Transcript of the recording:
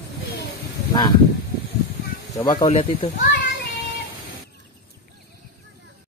Nah, coba kau lihat itu.